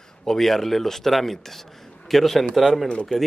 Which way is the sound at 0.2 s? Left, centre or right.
Centre.